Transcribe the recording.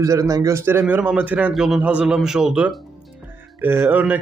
Üzerinden gösteremiyorum ama Trendyol'un hazırlamış olduğu örnek.